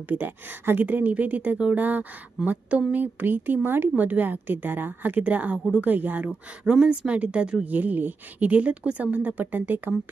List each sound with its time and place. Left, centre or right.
0.1 s a woman's voice: right
6.6 s speech: centre; by 9.9 s right